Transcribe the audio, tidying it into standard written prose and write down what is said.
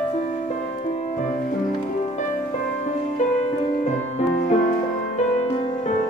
(no speech)